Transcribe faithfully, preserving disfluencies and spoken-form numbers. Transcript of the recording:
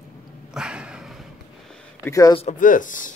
Because of this.